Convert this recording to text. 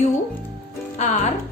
U R.